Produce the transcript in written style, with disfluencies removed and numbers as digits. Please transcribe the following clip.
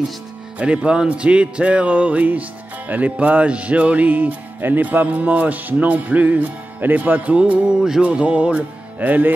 Elle n'est pas antiterroriste, elle n'est pas jolie, elle n'est pas moche non plus, elle n'est pas toujours drôle, elle est